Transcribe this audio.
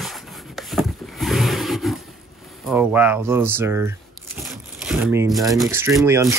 Oh wow, those are, I mean, I'm extremely unsure.